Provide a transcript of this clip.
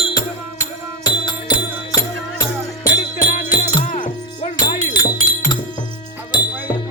எடுத்து நான் விடவா உன் வாயில்.